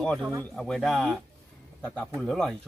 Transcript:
အီၣ်ဒုးအဝဲဒၣ် တၢ်တၢ်ဖိလၢာ်လီၤ.